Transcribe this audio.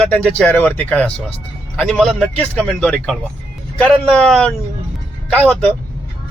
त्यांच्या चेहऱ्यावरती काय असं असतं आणि मला नक्कीच कमेंटद्वारे कळवा. कारण काय होतं.